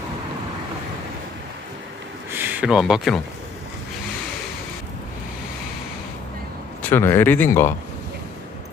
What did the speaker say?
신호 안 바뀌노? 저는 LED인가?